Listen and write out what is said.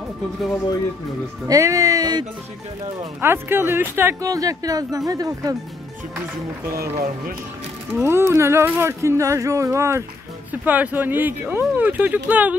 Ama Tofi tofa boy yetmiyor orası. Evet. Halkalı şekerler varmış. Az kalıyor. 3 dakika olacak birazdan. Hadi bakalım. Sürpriz yumurtalar varmış. Oo, neler var? Kinder Joy var. Süper Sonic. Oo, çocuklar.